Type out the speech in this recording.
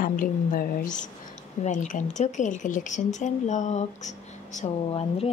Family members, welcome to KL Collections and Vlogs. So అందరూ.